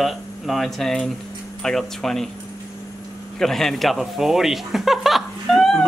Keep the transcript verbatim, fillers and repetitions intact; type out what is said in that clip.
nineteen, I got twenty. I got a handicap of forty.